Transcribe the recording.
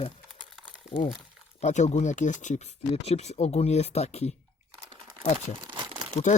U, patrzcie ogólnie, jaki jest chips. Chips ogólnie jest taki. Patrzcie. Tutaj.